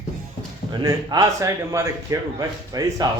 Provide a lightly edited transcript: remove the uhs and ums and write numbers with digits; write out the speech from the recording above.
અને આ સાઈડ અમારે ખેડૂત ભાઈ પૈસા.